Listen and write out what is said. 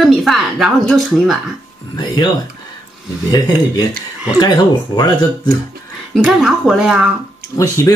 米饭，然后你又盛一碗。没有，你别，我干头活了，这你干啥活了呀？我洗被。